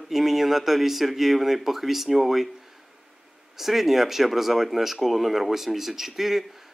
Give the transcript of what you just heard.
Имени Натальи Сергеевны Похвистневой, средняя общеобразовательная школа номер 84.